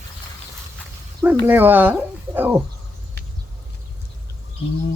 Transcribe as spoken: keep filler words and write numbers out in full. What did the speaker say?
มันเลยว่า เอ้า